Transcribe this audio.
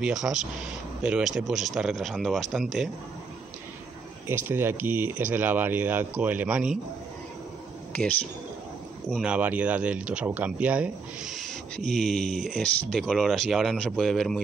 Viejas, pero este pues está retrasando bastante. Este de aquí es de la variedad Coelemani, que es una variedad de Lithops aucampiae y es de color así. Ahora no se puede ver muy